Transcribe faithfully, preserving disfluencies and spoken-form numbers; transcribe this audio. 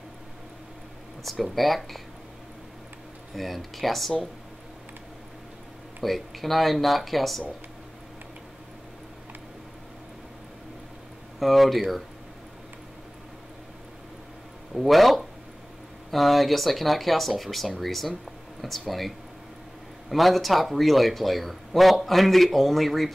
Let's go back and castle. Wait, can I not castle? Oh dear. Well, uh, I guess I cannot castle for some reason. That's funny. Am I the top relay player? Well, I'm the only